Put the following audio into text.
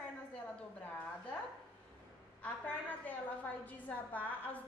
Pernas dela dobrada. A perna dela vai desabar, as